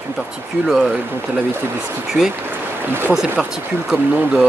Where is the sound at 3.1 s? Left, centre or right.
Centre.